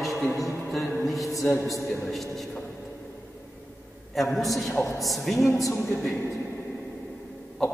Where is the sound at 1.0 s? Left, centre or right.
Centre.